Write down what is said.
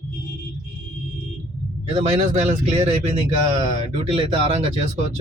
ఏదో minus balance clear అయిపోయింది, ఇంకా డ్యూటీలు అయితే ఆరాంగా చేసుకోవచ్చు.